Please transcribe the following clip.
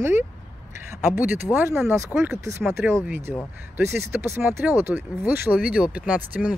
А будет важно, насколько ты смотрел видео. То есть, если ты посмотрел, то вышло видео 15 минут.